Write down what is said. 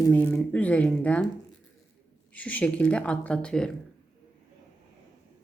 İlmeğimin üzerinden şu şekilde atlatıyorum.